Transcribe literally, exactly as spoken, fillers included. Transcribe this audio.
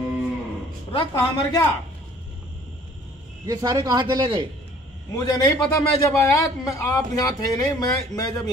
रख कहाँ मर गया? ये सारे कहाँ चले गए? मुझे नहीं पता। मैं जब आया मैं, आप यहाँ थे नहीं। मैं मैं जब।